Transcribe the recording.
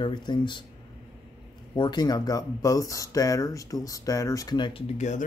Everything's working. I've got both stators, dual stators connected together.